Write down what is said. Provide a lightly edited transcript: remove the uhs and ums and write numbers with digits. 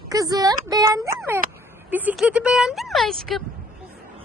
Kızım, beğendin mi? Bisikleti beğendin mi aşkım?